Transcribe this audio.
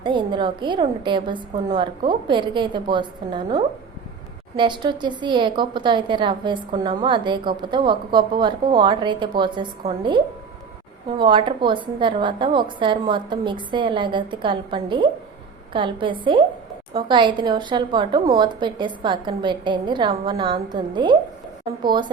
ఇందులోకి 2 table spoon వరకు పెరుగు అయితే పోస్తున్నాను. నెక్స్ట్ వచ్చేసి ఏ కప్పుతో అయితే రవ్వ వేసుకున్నామో అదే కప్పుతో 1 కప్పు వరకు వాటర్ అయితే పోసేసుకోండి. వాటర్ పోసిన తర్వాత ఒకసారి మొత్తం మిక్స్ అయ్యేలాగైతే కలపండి. కలిపేసి ఒక 5 నిమిషాల పాటు మూత పెట్టేసి పక్కన పెట్టేయండి. రవ్వ నానుతుంది. పోసిన.